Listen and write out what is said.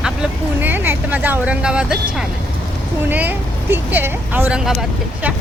आपलं पुणे नाही तर माझं औरंगाबादच छान आहे. पुणे ठीक आहे औरंगाबादपेक्षा.